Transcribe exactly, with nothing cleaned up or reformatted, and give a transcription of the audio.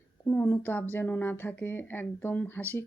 কোনো অনুতাপ যেন না থাকে, একদম হাসি।